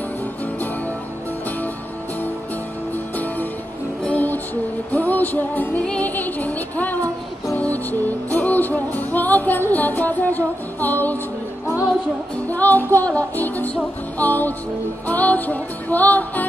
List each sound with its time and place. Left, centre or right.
4.0 s music: left
12.4 s music: left